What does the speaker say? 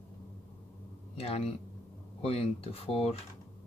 يعني 0.4.